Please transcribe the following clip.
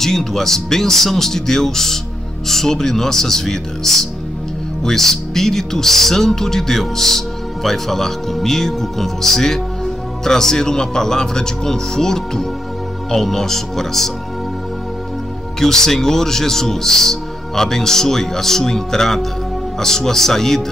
Pedindo as bênçãos de Deus sobre nossas vidas. O Espírito Santo de Deus vai falar comigo, com você, trazer uma palavra de conforto ao nosso coração. Que o Senhor Jesus abençoe a sua entrada, a sua saída.